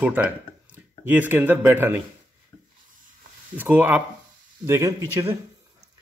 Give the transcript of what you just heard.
छोटा है, ये इसके अंदर बैठा नहीं। इसको आप देखें पीछे से।